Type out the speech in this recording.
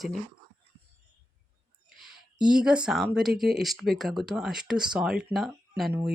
ಈಗ ಸಾಂಬಾರಿಗೆ ಎಷ್ಟು ಬೇಕಾಗುತ್ತೋ ಅಷ್ಟು ಸಾಲ್ಟನ್ನ ನಾನು.